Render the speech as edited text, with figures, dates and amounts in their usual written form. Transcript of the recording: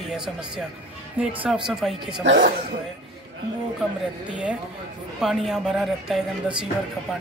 है समस्या। एक साफ सफाई की समस्या जो है वो कम रहती है। पानी यहाँ भरा रहता है, गंदा सीवर का पानी।